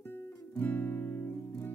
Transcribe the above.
(no speech)